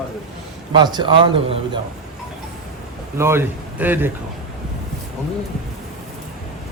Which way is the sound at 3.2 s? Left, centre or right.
Centre.